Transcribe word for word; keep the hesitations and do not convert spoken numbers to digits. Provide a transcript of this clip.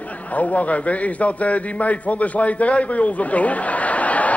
Oh, wacht even. Is dat uh, die meid van de slijterij bij ons op de hoek?